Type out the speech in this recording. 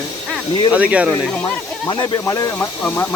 ನೀರು ಅದಕ್ಕೆ ಯಾರು ಹೊಣೆ? ಮನೆ ಮಳೆ.